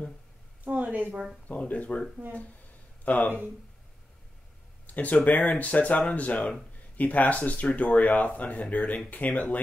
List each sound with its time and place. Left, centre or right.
0.7 s a woman's voice: right
1.5 s speech: left
3.1 s speech: left
4.8 s speech: left